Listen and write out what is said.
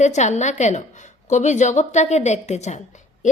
চান না কেন? কবি জগৎটাকে দেখতে চান।